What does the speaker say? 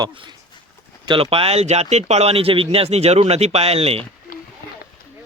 ચલો, પાયલ જાતે જ પાડવાની છે, વિજ્ઞાનની જરૂર નથી પાયલને.